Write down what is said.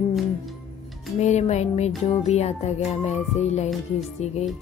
मेरे माइंड में जो भी आता गया मैं ऐसे ही लाइन खींचती गई।